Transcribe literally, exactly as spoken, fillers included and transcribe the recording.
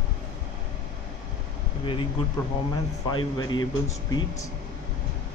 Very good performance, five variable speeds.